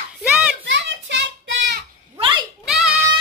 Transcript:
Let's better check that right now!